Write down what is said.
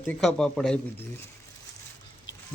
તીખા પાપડ આપી દીધી.